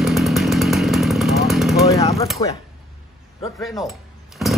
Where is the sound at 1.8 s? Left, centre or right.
Centre.